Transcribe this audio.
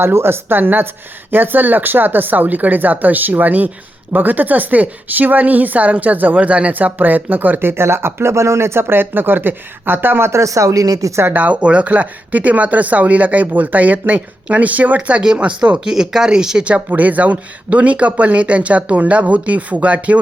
चालू असतानाच याचं लक्ष आता सावलीकडे जातं. शिवानी बघतच असते. शिवानी ही सारंगच्या जवळ जाण्याचा प्रयत्न करते, त्याला आपलं बनवण्याचा प्रयत्न करते. आता मात्र सावलीने तिचा डाव ओळखला. तिथे मात्र सावलीला काही बोलता येत नाही. आणि शेवटचा गेम असतो की एका रेषेच्या पुढे जाऊन दोन्ही कपलने त्यांच्या तोंडाभोवती फुगा ठेवून.